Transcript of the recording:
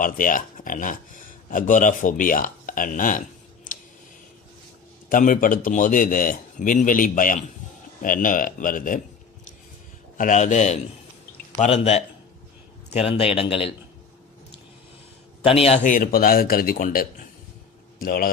வார்த்தையா என்ன அகோராஃபோபியா என்ன தமிழ் படுத்தும் போது இது விண்வெளி பயம் என்ன வருது. அதாவது பரந்த திறந்த இடங்களில் தனியாக இருப்பதாக கருதி கொண்டு இந்த உலக.